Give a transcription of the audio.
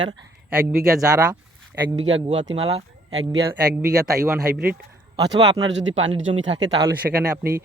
1 বিঘা জারা, 1 বিঘা Guatemala, 1 বিঘা Taiwan hybrid, অথবা আপনার যদি পানির জমি থাকে তাহলে সেখানে আপনি।